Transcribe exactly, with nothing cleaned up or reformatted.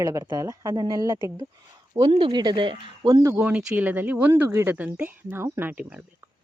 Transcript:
ಬರ್ತದಲ್ಲ, ಅದನ್ನೆಲ್ಲ ತೆಗೆದು ಒಂದು ಗಿಡದ ಒಂದು ಗೋಣಿ ಚೀಲದಲ್ಲಿ ಒಂದು ಗಿಡದಂತೆ ನಾವು ನಾಟಿ ಮಾಡಬೇಕು.